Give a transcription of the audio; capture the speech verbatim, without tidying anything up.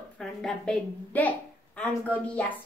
From the bed there and go the.